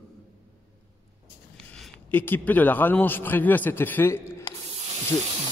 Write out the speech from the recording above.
Équipé de la rallonge prévue à cet effet, je